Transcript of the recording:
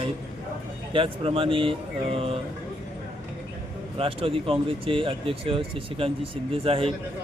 आहेत. त्याचप्रमाणे राष्ट्रवादी काँग्रेसचे अध्यक्ष शशिकांतजी शिंदेसाहेब.